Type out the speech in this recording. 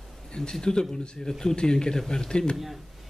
Innanzitutto buonasera a tutti anche da parte mia.